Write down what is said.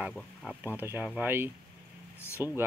Água. A planta já vai sugar.